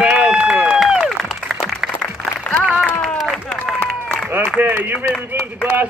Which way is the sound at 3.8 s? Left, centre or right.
Centre.